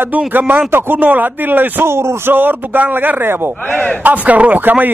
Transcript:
Adduunka maanta ku nool haddii laysu urursho oo Erdogan laga reebo, afka ruux kama.